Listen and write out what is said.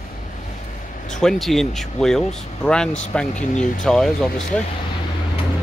20-inch wheels, brand spanking new tyres, obviously.